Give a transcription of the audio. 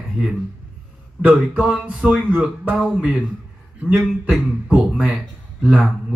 Hiền. Đời con xuôi ngược bao miền, nhưng tình của mẹ là.